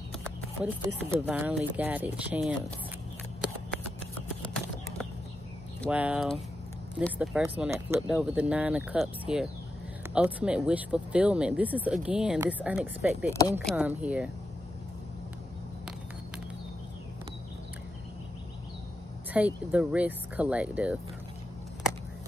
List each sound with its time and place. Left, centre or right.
0.6 s speech: centre
5.9 s speech: centre
13.3 s speech: centre
13.7 s speech: centre
19.3 s speech: centre